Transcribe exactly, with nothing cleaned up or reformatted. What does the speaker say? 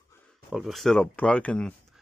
Like I said, I've broken.